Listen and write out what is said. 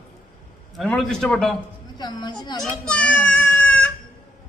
അനുമോൾക്ക് ഇഷ്ടപ്പെട്ടോ? ചമ്മന്തി നല്ല സുഖമാണ്.